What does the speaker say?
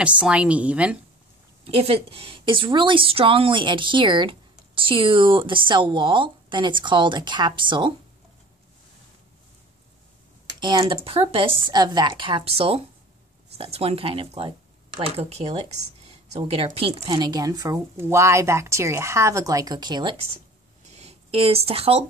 Of slimy even. If it is really strongly adhered to the cell wall, then it's called a capsule. And the purpose of that capsule, so that's one kind of glycocalyx. So we'll get our pink pen again for why bacteria have a glycocalyx, is to help